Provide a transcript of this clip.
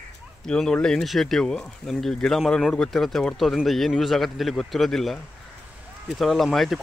ಇದೊಂದು ಒಳ್ಳೆ ಇನಿಷಿಯೇಟಿವ್. ನಮಗೆ ಗಿಡ ಮರ ನೋಡಿ ಗೊತ್ತಿರುತ್ತೆ ಹೊರತು ಅದರಿಂದ ಏನು ಯೂಸ್ ಆಗುತ್ತೆ ಅಂತೇಳಿ ಗೊತ್ತಿರೋದಿಲ್ಲ. ಈ ಥರ ಎಲ್ಲ ಮಾಹಿತಿ.